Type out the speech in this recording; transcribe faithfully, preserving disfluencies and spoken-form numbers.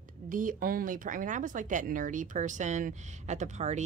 The only, I mean, I was like that nerdy person at the party.